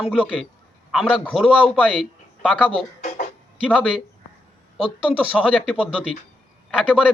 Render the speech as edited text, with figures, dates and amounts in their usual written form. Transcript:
আমগুলোকে আমরা ঘরোয়া উপায়ে পাকাবো কিভাবে, অত্যন্ত সহজ একটি পদ্ধতি, একেবারে।